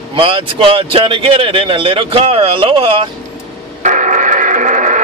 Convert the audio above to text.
Mod Squad trying to get it in a little car. Aloha.